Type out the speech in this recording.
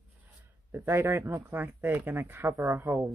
But they don't look like they're going to cover a whole